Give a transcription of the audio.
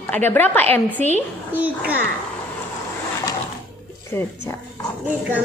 Ada berapa MC? 3. Good job. 3.